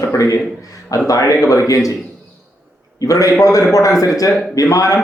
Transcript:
നഷ്ടപ്പെടുകയും അത് താഴേക്ക് പതിക്കുകയും ചെയ്യും. ഇവരുടെ ഇപ്പോഴത്തെ റിപ്പോർട്ട് അനുസരിച്ച് വിമാനം